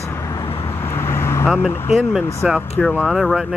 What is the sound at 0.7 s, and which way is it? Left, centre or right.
Vehicle, left.